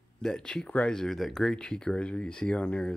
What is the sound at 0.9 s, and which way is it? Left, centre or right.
Speech, centre.